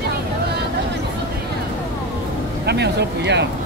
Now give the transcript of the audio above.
他没有说不要。